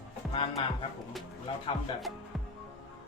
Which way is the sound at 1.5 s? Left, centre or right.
Left.